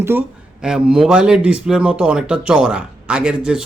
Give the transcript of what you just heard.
কিন্তু মোবাইলের ডিসপ্লের মতো অনেকটা চওড়া। আগের যে